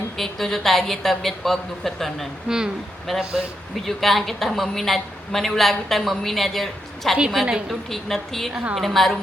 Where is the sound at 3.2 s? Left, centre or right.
Centre.